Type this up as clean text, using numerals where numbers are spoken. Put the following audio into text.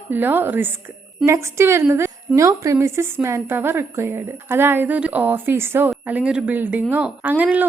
Low risk. Next വരുന്നത് no premises man power required. അതായത് ഒരു ഓഫീസോ അല്ലെങ്കിൽ ഒരു ബിൽഡിങ്ങോ അങ്ങനെയുള്ള